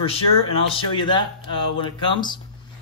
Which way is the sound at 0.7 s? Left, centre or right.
Centre.